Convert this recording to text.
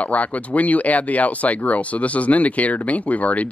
Rockwoods when you add the outside grill. So this is an indicator to me we've already